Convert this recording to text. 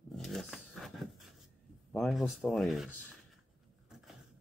Yes. Bible stories.